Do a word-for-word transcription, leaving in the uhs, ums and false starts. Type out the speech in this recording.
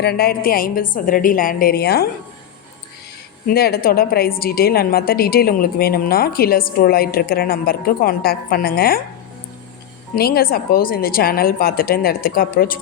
ரெண்டாயிரத்தி ஐம்பது சதுரடி லேண்ட் ஏரியா. இந்த இடத்தோட price detail and மற்ற டீட்டெயில் உங்களுக்கு வேணும்னா கீழே ஸ்க்ரோல் ஆகிட்டு இருக்கிற நம்பருக்கு காண்டாக்ட் பண்ணுங்கள். நீங்கள் சப்போஸ் இந்த சேனல் பார்த்துட்டு இந்த இடத்துக்கு அப்ரோச்.